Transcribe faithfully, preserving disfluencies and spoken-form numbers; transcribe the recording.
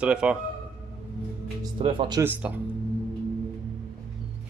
Strefa, strefa czysta.